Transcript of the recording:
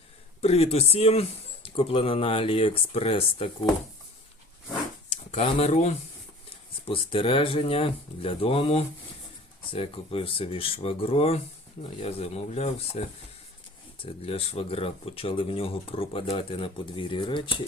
Привіт усім! Куплено на AliExpress таку камеру спостереження для дому. Це купив собі швагро. Ну, я замовляв все. Це для швагра. Почали в нього пропадати на подвір'ї речі.